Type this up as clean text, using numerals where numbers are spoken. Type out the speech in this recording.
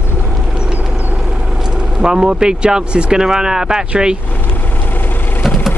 One more big jumps, it's going to run out of battery.